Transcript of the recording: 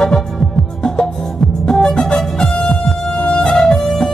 (no speech)